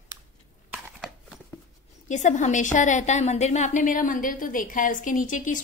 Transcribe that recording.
ये सब हमेशा रहता है मंदिर में। आपने मेरा मंदिर तो देखा है, उसके नीचे की।